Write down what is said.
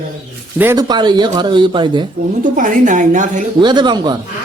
দে একটু পার ইয়ে কর, ওই পারি দে। কোনো তো পানি নাই, না থাকলে। উয়াতে বাম কর।